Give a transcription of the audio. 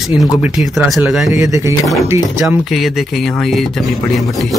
इनको भी ठीक तरह से लगाएंगे। ये देखें ये मिट्टी जम के, ये देखें यहाँ ये जमी पड़ी है मिट्टी।